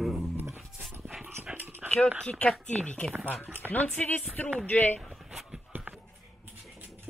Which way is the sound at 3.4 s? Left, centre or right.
Right.